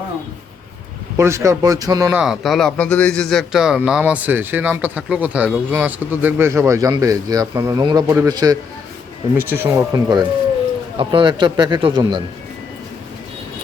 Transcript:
পরিষ্কার পরিচ্ছন্ন না, তাহলে আপনাদের এই যে যে একটা নাম আছে, সেই নামটা থাকলো কোথায়? লোকজন আজকে তো দেখবে, সবাই জানবে যে আপনারা নোংরা পরিবেশে মিষ্টি সংরক্ষণ করেন। আপনার একটা প্যাকেট ওজন দেন।